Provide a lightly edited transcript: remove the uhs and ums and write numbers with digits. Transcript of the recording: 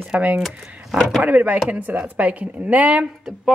Having quite a bit of bacon, so that's bacon in there.